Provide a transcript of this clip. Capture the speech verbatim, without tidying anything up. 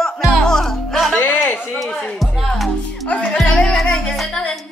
Me la moja. No, sí, sí, sí, sí. O si le sale el merengue.